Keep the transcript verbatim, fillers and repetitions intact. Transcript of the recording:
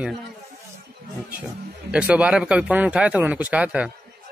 अच्छा, एक सौ बारह पे कभी फोन उठाया था उन्होंने, कुछ कहा था?